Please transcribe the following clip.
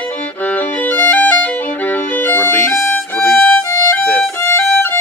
Release, release this.